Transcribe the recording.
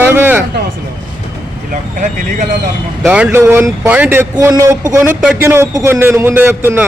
అసలు ఈ లొక్కలా తెలియగల అనుకుంటా. దాంట్లో 1 పాయింట్ ఎక్కువ ఉన్న ఒప్పుకోను, తగ్గిన ఒప్పుకోను, నేను ముందే చెప్తున్నా.